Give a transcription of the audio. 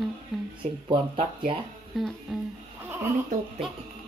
Sing bontot ya. Ini tutik.